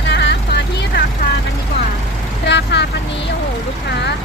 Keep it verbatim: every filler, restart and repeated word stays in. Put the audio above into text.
นะคะมาที่ราคากันดีกว่า ราคาคันนี้โอ้โหลูกค้า